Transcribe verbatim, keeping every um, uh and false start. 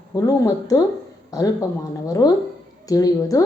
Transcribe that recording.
ಹುಲು ಮತ್ತು ಅಲ್ಪ ಮಾನವರು ತಿಳಿಯುವುದು.